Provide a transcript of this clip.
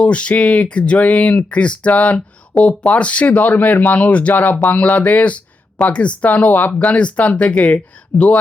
শিখ, জৈন, খ্রিস্টান ও পার্সি ধর্মের মানুষ যারা বাংলাদেশ, পাকিস্তান ও আফগানিস্তান থেকে দু